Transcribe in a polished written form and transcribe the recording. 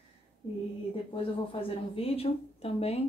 E depois eu vou fazer um vídeo também.